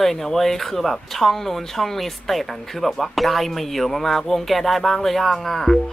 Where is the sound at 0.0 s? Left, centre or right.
Centre.